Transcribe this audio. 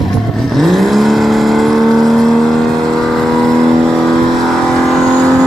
(no speech)